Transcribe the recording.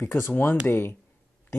Because one day